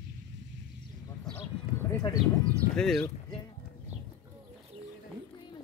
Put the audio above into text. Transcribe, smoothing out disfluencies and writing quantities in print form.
त्यही हो।